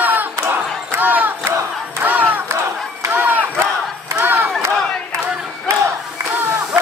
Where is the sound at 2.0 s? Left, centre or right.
Right.